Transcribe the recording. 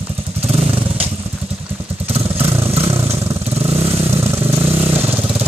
(no speech)